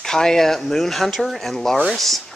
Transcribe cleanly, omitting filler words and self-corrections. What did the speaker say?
Kaya Moonhunter and Laris.